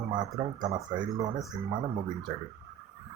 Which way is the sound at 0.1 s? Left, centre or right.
Centre.